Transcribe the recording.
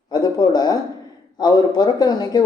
அதுபோல் அவர் பிறக்கிற அன்னைக்கு.